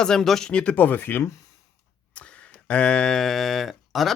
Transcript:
Razem dość nietypowy film. A